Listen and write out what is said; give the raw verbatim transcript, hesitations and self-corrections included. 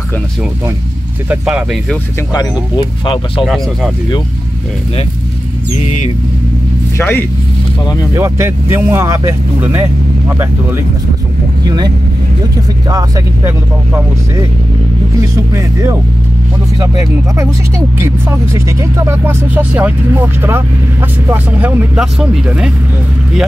Bacana, senhor Antônio. Você tá de parabéns, viu? Você tem um carinho do povo, fala, o pessoal Graças a Deus. Viu? É. Né? E Jair, Pode falar, meu amigo. Eu até dei uma abertura, né? Uma abertura ali que nós conversamos um pouquinho, né? Eu tinha feito a seguinte pergunta pra, pra você, e o que me surpreendeu quando eu fiz a pergunta, rapaz, vocês têm o quê? Me fala o que vocês têm. Que a gente trabalha com ação social, a gente tem que mostrar a situação realmente das famílias, né? É. E